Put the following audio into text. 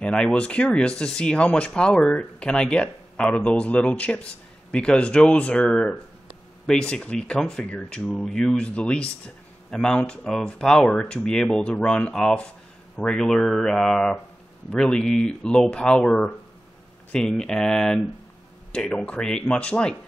And I was curious to see how much power can I get out of those little chips, because those are basically configured to use the least amount of power to be able to run off regular really low power thing, and they don't create much light.